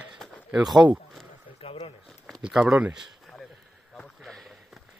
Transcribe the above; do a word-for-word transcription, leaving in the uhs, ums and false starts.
El Jou. El cabrones. El cabrones.